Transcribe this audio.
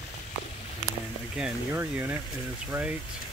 And again, your unit is right